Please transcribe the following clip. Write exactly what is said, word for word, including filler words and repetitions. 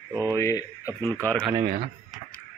तो ये अपन कारखाने में है।